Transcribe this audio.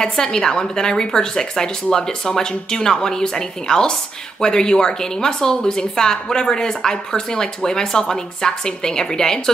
Had sent me that one, but then I repurchased it because I just loved it so much and do not want to use anything else. Whether you are gaining muscle, losing fat, whatever it is, I personally like to weigh myself on the exact same thing every day. So